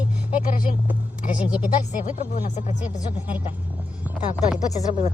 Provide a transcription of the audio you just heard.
Екорежим, режим є педаль, все випробувано, все працює без жодних нарікань. Так, далі доця зробила.